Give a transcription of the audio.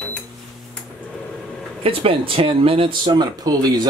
It's been 10 minutes, so I'm going to pull these